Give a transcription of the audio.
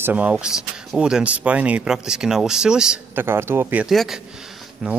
Esam augsts. Ūdens spainī praktiski nav uzsilis, tā kā ar to pietiek. Nu,